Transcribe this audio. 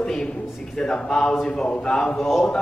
Tempo. Se quiser dar pausa e voltar, volta.